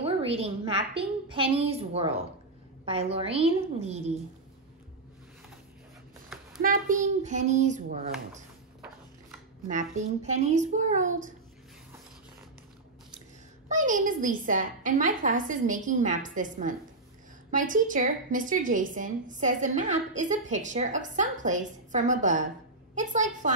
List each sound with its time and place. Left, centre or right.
0.0 s a woman's voice: right
6.6 s a woman's voice: right
9.9 s a woman's voice: right
13.7 s a woman's voice: right